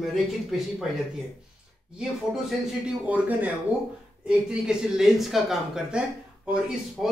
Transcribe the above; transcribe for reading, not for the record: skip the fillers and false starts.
रेखित पेशी पाई जाती है। ये फोटोसेंसिटिव ऑर्गन है, वो एक तरीके से लेंस का काम करता है और इस